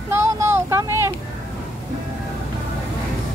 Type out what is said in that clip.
No, no, come here.